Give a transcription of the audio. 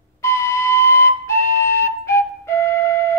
(no speech)